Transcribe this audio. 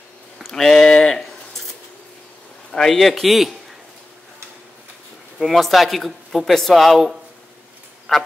Aí aqui, vou mostrar aqui pro pessoal a